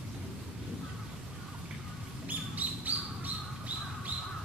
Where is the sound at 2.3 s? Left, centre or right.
Right.